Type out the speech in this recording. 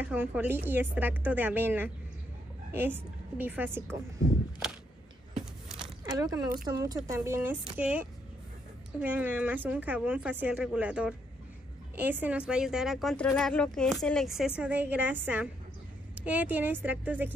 Ajonjolí y extracto de avena. Es bifásico. Algo que me gustó mucho también es que, vean nada más, un jabón facial regulador. Ese nos va a ayudar a controlar lo que es el exceso de grasa. Tiene extractos de